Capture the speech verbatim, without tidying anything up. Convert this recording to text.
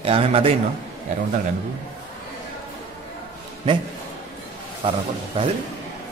එයා මෙහෙම මැද ඉන්නවා. එයාට ඕන තැනට යන්න පුළුවන්. නේ? පරණ කොල්ල. පැහැදිලි?